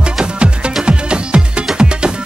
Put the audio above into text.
(no speech)